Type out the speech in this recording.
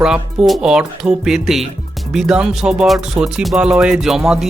প্রাপ্য অর্থ পেতে বিধানসভার সচিবালয়ে জমা।